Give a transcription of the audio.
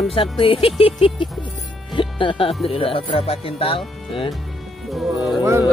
Sakti. Alhamdulillah. Dapat berapa kintal? Eh?